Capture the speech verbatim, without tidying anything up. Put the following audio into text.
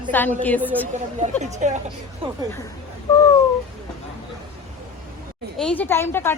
সানকিসড। এই যে টাইমটা।